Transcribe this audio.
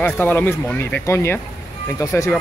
Estaba lo mismo, ni de coña. Entonces iba